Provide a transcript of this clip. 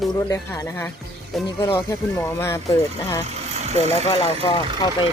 ดูรถเลยค่ะนะคะ ตอนนี้ก็รอแค่คุณหมอมาเปิดนะคะ เปิดแล้วก็เราก็เข้าไป